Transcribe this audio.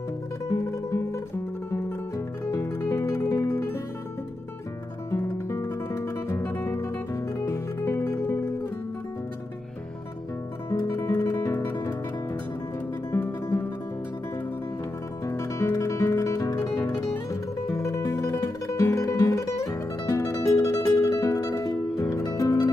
(no speech)